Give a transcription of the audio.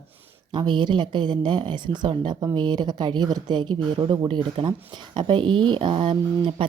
ആ വേരിലൊക്കെ ഇതിന്റെ എസൻസ് ഉണ്ട്. അപ്പം വേരൊക്കെ കഴുകി വൃത്തിയാക്കി വേരോട് കൂടി എടുക്കണം. അപ്പോൾ ഈ